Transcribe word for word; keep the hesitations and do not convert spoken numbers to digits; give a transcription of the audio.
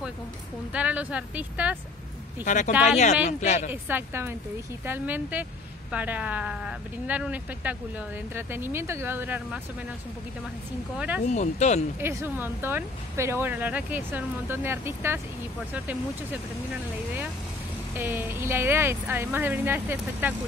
Fue juntar a los artistas Para acompañarnos, claro. Exactamente, digitalmente, para brindar un espectáculo de entretenimiento que va a durar más o menos un poquito más de cinco horas. Un montón. Es un montón, pero bueno, la verdad es que son un montón de artistas y por suerte muchos se prendieron a la idea. Eh, y la idea es, además de brindar este espectáculo,